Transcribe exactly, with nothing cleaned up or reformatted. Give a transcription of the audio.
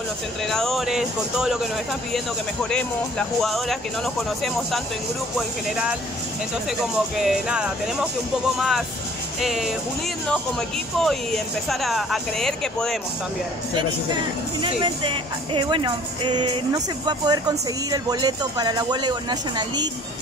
Con los entrenadores, con todo lo que nos están pidiendo que mejoremos, las jugadoras que no nos conocemos tanto en grupo en general, entonces como que nada, tenemos que un poco más eh, unirnos como equipo y empezar a, a creer que podemos también. Muchas gracias, Erika. Finalmente, sí. eh, bueno, eh, no se va a poder conseguir el boleto para la Volleyball National League.